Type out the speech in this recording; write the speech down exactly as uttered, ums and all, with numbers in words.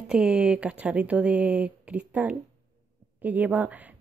Este cacharrito de cristal que lleva.